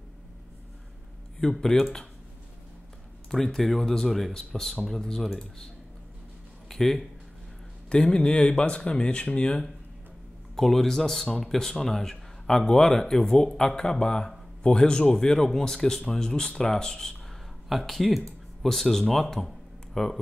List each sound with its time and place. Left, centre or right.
1.4 s speech: centre
3.3 s speech: centre
6.7 s speech: centre
7.9 s speech: centre
10.5 s speech: centre